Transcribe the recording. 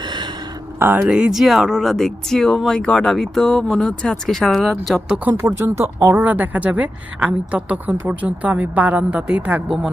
আর এই যে অরোরা দেখছি, ও মাই গড, আমি তো মনে হচ্ছে আজকে সারা রাত যতক্ষণ পর্যন্ত অরোরা দেখা যাবে আমি ততক্ষণ পর্যন্ত আমি বারান্দাতেই থাকবো মনে।